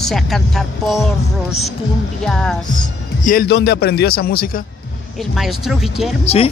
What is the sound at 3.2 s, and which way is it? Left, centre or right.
A man's voice, left.